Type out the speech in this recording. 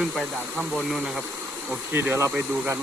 ขึ้นไปดักข้างบนนู่นนะครับ โอเค เดี๋ยวเราไปดูกัน